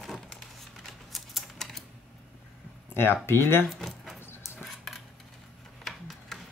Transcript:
É a pilha.